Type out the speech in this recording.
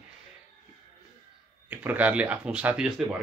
एक प्रकारले आफ्नो साथी जस्तै भएर।